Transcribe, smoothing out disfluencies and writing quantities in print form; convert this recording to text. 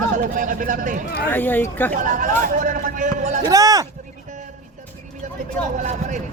Sa loob ngayon kay Velarde. Ay, ay ka. Wala ka lang. Wala naman ngayon. Wala. Tira! Perimeter, Mr. Perimeter, tumira, wala pa rin.